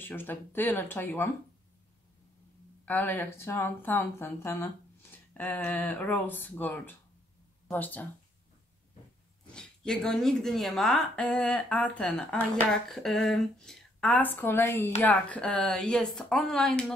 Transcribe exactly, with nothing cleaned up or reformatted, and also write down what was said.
Się już tak tyle czaiłam. Ale ja chciałam tamten, ten e, Rose Gold. Zobaczcie. Jego nigdy nie ma, e, a ten, a jak, e, a z kolei jak e, jest online, no.